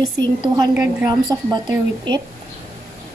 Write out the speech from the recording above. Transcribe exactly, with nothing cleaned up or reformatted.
Using two hundred grams of butter, whip it.